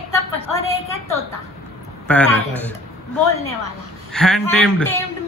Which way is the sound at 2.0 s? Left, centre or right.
Centre.